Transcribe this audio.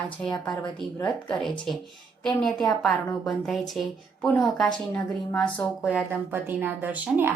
જયા પાર્વતી વ્રત કરે છે. તેમને ત્યાં પારણું બંધાય છે. પુનઃ કાશી નગરીમાં સૌ કોઈ આ દંપતીના દર્શને.